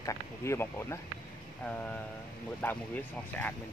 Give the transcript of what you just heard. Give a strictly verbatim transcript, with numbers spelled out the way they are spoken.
កាត់វាបងប្អូនណា។ អឺមើលដើមមកវាស្រស់ស្អាតមែន។